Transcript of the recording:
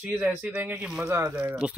चीज ऐसी देंगे कि मजा आ जाएगा। दोस्तों।